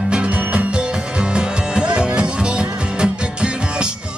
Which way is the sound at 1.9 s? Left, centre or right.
Right.